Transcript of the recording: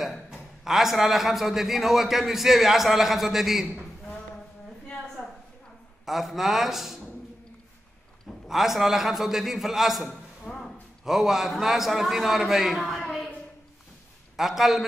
10 على 35 هو كم يساوي 10 على 35؟ 12. 10 على 35 في الأصل هو 12 على 42، أقل من.